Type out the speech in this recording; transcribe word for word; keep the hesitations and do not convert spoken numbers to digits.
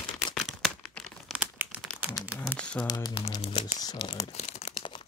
On that side and then this side.